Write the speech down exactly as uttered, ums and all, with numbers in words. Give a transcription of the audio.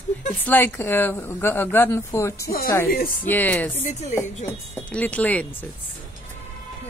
It's like a, a garden for child. Yes. Yes. Little angels. Little angels.